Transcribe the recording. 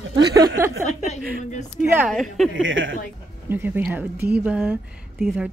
It's like that humongous Yeah. Yeah. Like, okay, we have Diva. These are